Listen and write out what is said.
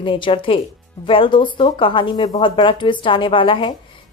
Signature थे। Well दोस्तों, कहानी में बहुत बड़ा ट्विस्ट आने वाला है।